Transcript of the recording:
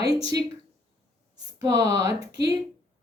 Зайчик, спадки.